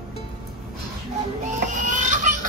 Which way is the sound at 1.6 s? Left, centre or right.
Right.